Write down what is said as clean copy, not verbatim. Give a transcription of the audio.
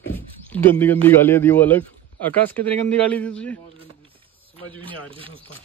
गंदी गंदी गालियाँ दी वो अलग। आकाश कितनी गंदी गाली दी तुझे? समझ भी नहीं आ रही थी दोस्तों।